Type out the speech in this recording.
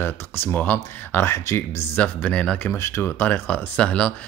تقسموها، راح تجي بزاف بنينه. كما شفتوا طريقه سهلة.